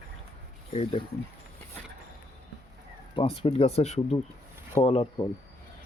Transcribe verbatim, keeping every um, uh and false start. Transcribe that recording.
এই দেখুন, পাঁচ ফিট গাছে শুধু ফল আর ফল।